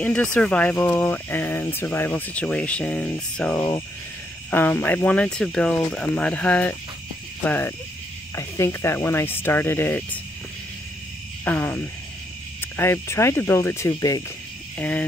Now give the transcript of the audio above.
Into survival and survival situations. So I wanted to build a mud hut, but I think that when I started it, I tried to build it too big, and